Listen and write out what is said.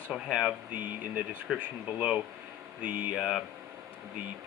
Also have in the description below the